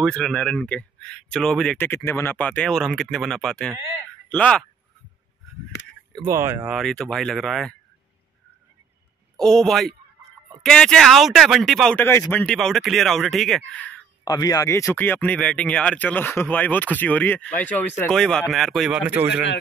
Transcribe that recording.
24 run है इनके। चलो अभी देखते हैं कितने बना पाते हैं और हम कितने बना पाते हैं। ला वाह यार, ये तो भाई लग रहा है। ओ भाई कैच है, आउट है, बंटी आउट है गाइस, बंटी आउट है, क्लियर आउट है, ठीक है। अभी आगे चुकी है अपनी बैटिंग यार। चलो भाई बहुत खुशी हो रही है भाई। 24 रन। कोई बात नहीं यार, कोई बात नहीं, 24 रन।